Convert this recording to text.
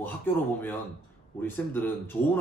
학교로 보면 우리 쌤들은 좋은